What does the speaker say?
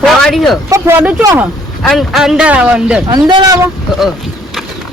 ખાવાની છે. પણ ફોડું ચો હ? અંદર આવો, અંદર. અંદર આવો. અ.